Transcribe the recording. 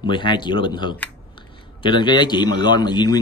12 triệu là bình thường. Cho nên cái giá trị mà gold mà zin nguyên.